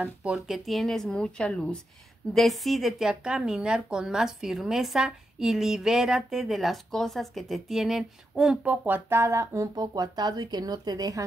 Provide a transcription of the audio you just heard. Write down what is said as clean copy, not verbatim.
Porque tienes mucha luz. Decídete a caminar con más firmeza y libérate de las cosas que te tienen un poco atada, un poco atado y que no te dejan.